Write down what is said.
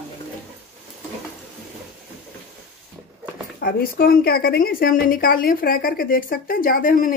अब इसको हम क्या करेंगे, इसे हमने निकाल लिए फ्राई करके, देख सकते हैं ज़्यादा हमें।